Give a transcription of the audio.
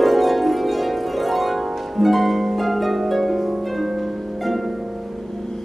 (no speech)